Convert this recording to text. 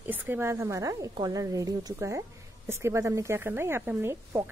इसके बाद हमारा एक कॉलर रेडी हो चुका है। इसके बाद हमने क्या करना है, यहाँ पे हमने एक पॉकेट।